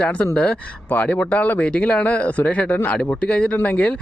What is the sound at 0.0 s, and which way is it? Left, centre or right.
Speech, centre.